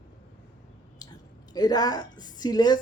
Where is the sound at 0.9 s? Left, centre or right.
Centre.